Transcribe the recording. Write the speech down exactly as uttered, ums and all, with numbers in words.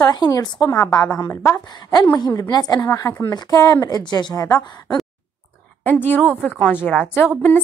رايحين يلصقوا مع بعضهم البعض. المهم البنات أنا راح نكمل كامل الدجاج هذا نديرو في ال congélateur. بالنسبة.